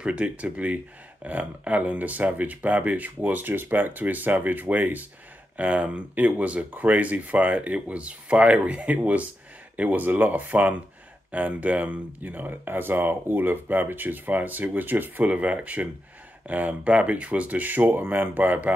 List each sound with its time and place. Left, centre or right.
0.0 s speech: right